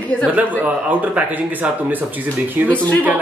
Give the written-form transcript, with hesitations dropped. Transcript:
मतलब outer packaging के साथ तुमने सब चीजें देखी है तो तुम्हें क्या?